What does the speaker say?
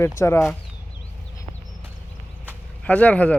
চারা হাজার হাজার।